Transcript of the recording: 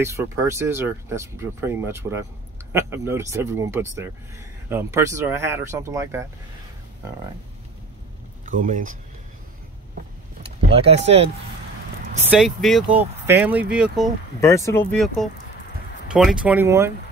For purses, or that's pretty much what I've noticed everyone puts there. Purses or a hat or something like that. All right. Cool beans. Like I said, safe vehicle, family vehicle, versatile vehicle, 2021.